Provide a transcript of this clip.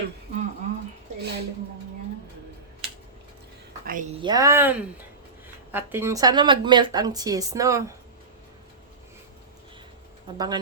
Oo. Sa ilalim lang yan. Ayan. Atin, sana mag-melt ang cheese, no? Abangan.